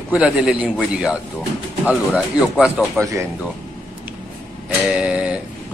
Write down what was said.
Quella delle lingue di gatto. Allora, io qua sto facendo